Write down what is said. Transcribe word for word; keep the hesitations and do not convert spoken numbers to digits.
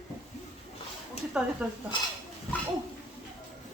어, 됐다, 됐다, 됐다. 어.